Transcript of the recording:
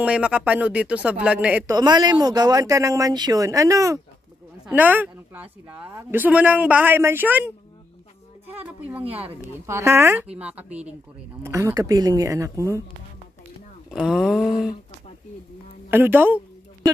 May makapanood dito sa vlog na ito. Malay mo, gawaan ka ng mansyon. Ano? No? Anong klase lang? Gusto mo ng bahay mansyon? Sana po yung mangyari din. Para Ha? Ako'y makapiling ko rin. Ang mga Ah, makapiling mo yung anak mo. Oh. Ano daw?